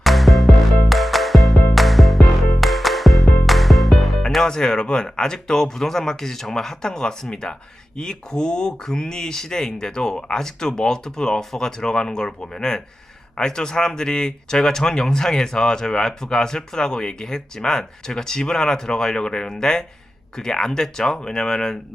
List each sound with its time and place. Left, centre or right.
0.0 s music: centre
4.4 s speech: centre